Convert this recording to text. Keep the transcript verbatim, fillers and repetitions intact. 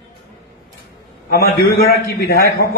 আমাৰ দুয়োগৰাকী বিধায়কসকল।